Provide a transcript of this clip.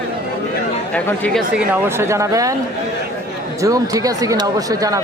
এখন ঠিক আছে কিনা অবশ্যই জানাবেন। জুম ঠিক আছে কিনা অবশ্যই জানাবেন।